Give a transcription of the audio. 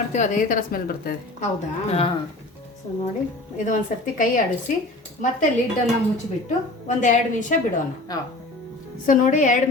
ಮಾಡ್ತೀವಿ, ಅದೇ ಥರ ಸ್ಮೆಲ್ ಬರ್ತದೆ. ಹೌದಾ? ಹಾಂ. ಸೊ ನೋಡಿ, ಇದು ಒಂದು ಸರ್ತಿ ಕೈ ಆಡಿಸಿ ಮತ್ತೆ ಲಿಡ್ಡನ್ನು ಮುಚ್ಚಿಬಿಟ್ಟು ಒಂದು 2 ನಿಮಿಷ ಬಿಡೋಣ. ಸೊ ನೋಡಿ, 2.